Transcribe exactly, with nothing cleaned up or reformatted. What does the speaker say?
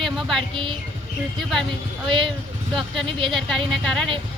એમાં બાળકી મૃત્યુ પામી. હવે ડૉક્ટરની બેદરકારીના કારણે.